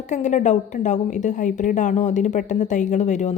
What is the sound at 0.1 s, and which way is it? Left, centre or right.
A woman's voice, left.